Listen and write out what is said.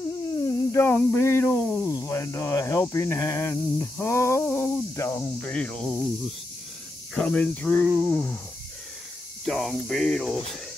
Dung beetles, lend a helping hand. Oh, dung beetles coming through. Dung beetles.